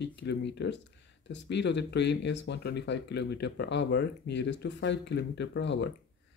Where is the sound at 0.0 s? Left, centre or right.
Left.